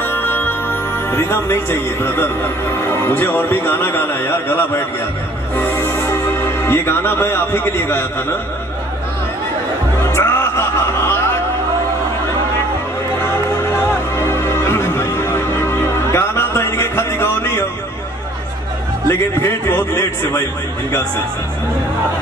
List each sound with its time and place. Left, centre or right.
0.0 s music: left
1.1 s a man's voice: left
10.1 s music: left
14.1 s music: left
19.0 s a man's voice: left